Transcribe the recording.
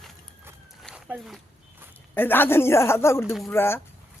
ராதா, நீ ராதா கொடுத்து கூப்பிட்றா.